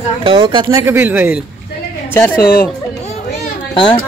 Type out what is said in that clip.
तो कितना के बिल भइल? 400। हाँ।